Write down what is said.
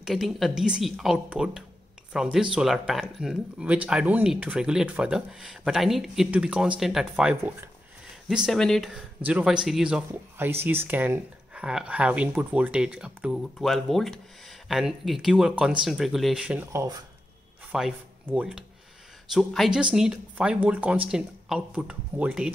Getting a DC output from this solar panel, which I don't need to regulate further, but I need it to be constant at 5 volt. This 7805 series of ICs can have input voltage up to 12 volt and give a constant regulation of 5 volt. So I just need 5 volt constant output voltage.